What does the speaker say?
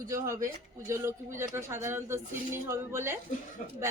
পুজো হবে, পুজো লক্ষ্মী পূজাটা সাধারণত সিন্নি হবে বলে।